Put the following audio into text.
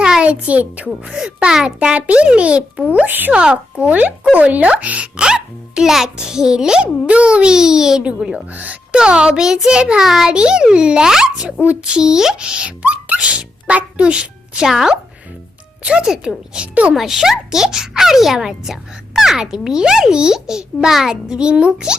জেঠু, পাতাপি লেপু সকল কোলো, একলা খেলে ডুবিয়ে ডুলো। তবে যে ভারী ল্যাজ উঠিয়ে পুটুস পাটুস চাও। ছোট তুমি তোমার সঙ্গে আড়ি আমার চাও। কাঠ বিড়ালি বাদরি মুখী।